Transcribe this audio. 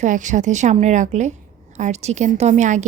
একসাথে সামনে রাখলে। আর চিকেন তো আমি আগে।